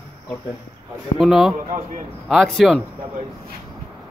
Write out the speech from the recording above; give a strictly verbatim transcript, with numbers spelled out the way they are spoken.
Corten. Uno. Acción.